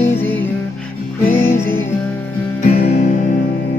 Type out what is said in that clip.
Crazier, crazier.